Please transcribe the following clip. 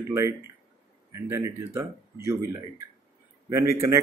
Light, and then it is the UV light. When we connect